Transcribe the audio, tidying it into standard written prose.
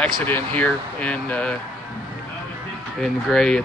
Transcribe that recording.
Accident here in Gray.